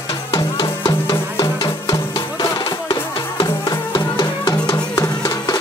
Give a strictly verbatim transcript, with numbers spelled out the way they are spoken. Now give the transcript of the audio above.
(no speech)